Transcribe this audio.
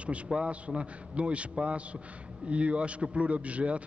Com o espaço, né, no espaço, e eu acho que o pluriobjeto.